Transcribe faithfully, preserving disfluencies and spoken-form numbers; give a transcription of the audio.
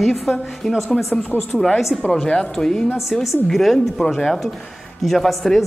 Rifa e nós começamos a costurar esse projeto aí e nasceu esse grande projeto que já faz três